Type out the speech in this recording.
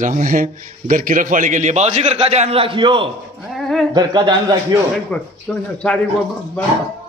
घर की रखवाली के लिए। बाबूजी घर का ध्यान रखियो, घर का ध्यान रखियो। बिल्कुल, तो सारी वो।